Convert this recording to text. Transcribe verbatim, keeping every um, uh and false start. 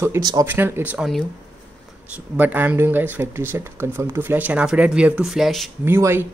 So it's optional, it's on you. So, but I am doing guys factory reset, confirm to flash, and after that we have to flash M I U I.